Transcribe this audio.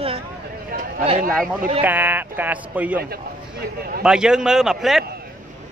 អានេះឡើងមកដូចផ្កាស្ពៃហ្នឹងបើយើងមើលមួយផ្លេត។